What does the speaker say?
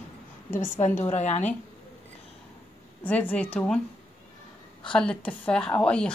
دبس بندورة يعني، زيت زيتون، خل التفاح أو أي.